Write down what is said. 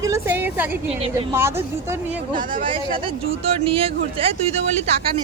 সেই এসে আগে কিনে নিয়েছে। মা তো জুতো নিয়ে, দাদা ভাইয়ের সাথে জুতো নিয়ে ঘুরছে। এই তুই তো বললি টাকা নেই।